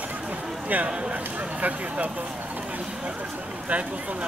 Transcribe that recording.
いや、さっき言った大根。